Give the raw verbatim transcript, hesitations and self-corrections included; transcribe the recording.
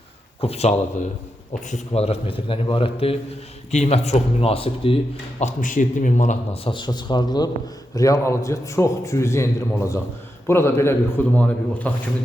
Kupçalıdır. otuz üç kvadrat metrdən ibarətdir. Qiymət çox münasibdir. altmış yeddi min manatla satışa çıxarılıb. Real alıcıya çox cüzi endirim olacaq. Burada belə bir xudmani bir otaq kimi.